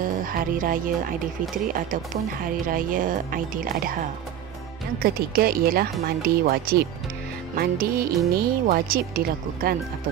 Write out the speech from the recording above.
Hari Raya Aidilfitri ataupun Hari Raya Aidiladha. Yang ketiga ialah mandi wajib. Mandi ini wajib dilakukan.